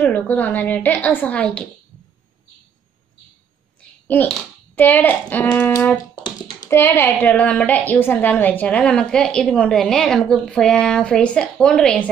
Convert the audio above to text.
Look തോന്നാനായിട്ട് അത് സഹായിക്കും. ഇനി തേർഡായിട്ടുള്ള നമ്മുടെ യൂസ് എന്താണെന്ന് വെച്ചാൽ നമുക്ക് ഇതുകൊണ്ട് തന്നെ നമുക്ക് ഫേസ് കോണ്ടൂർ ചെയ്യാൻ.